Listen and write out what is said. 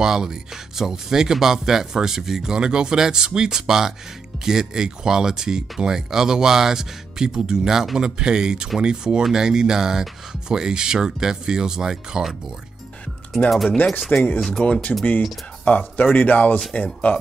Quality. So think about that first. If you're going to go for that sweet spot, get a quality blank. Otherwise, people do not want to pay $24.99 for a shirt that feels like cardboard. Now, the next thing is going to be $30 and up.